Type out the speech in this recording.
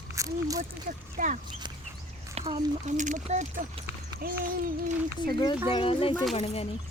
बसू शकता. सगळं जळालं इथे वणव्याने.